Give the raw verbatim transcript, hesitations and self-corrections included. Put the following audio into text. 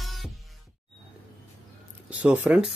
So friends.